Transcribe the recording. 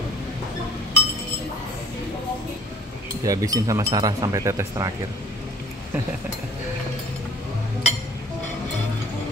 Dihabisin sama Sarah sampai tetes terakhir.